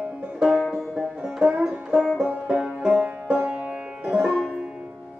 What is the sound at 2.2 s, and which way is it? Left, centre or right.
Banjo, right.